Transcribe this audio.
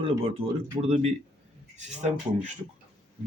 Laboratuvarı. Burada bir sistem kurmuştuk.